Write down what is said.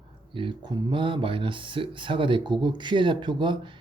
1, 마이너스 4가 될 거고 Q의 좌표가